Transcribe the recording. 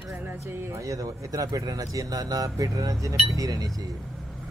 रहना चाहिए। हाँ ये देखो इतना पेट रहना चाहिए, ना ना पेट रहना चाहिए ना पिटी रहनी चाहिए।